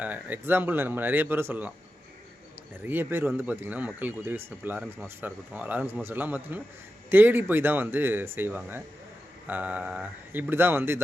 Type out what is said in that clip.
Example நம்ம நிறைய பேரை சொல்லலாம். நிறைய பேர் வந்து பார்த்திங்கன்னா மக்களுக்கு உதவி செய்ய, இப்போ லாரன்ஸ் மாஸ்டராக இருக்கட்டும், லாரன்ஸ் மாஸ்டர்லாம் பார்த்திங்கன்னா தேடி போய் தான் வந்து செய்வாங்க. இப்படி தான் வந்து.